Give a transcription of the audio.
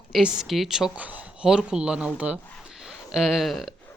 Eski, çok hor kullanıldı.